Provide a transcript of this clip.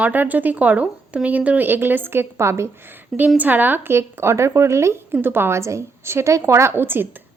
Order যদি করো তুমি কিন্তু এগলেস কেক পাবে, ডিম ছাড়া কেক অর্ডার করলেই কিন্তু পাওয়া যায়, সেটাই করা উচিত।